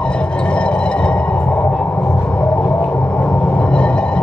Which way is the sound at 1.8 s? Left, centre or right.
Left.